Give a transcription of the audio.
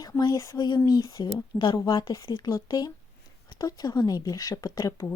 Має свою місію – дарувати світло тим, хто цього найбільше потребує.